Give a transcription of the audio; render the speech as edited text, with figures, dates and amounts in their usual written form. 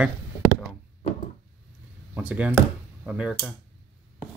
So once again, America.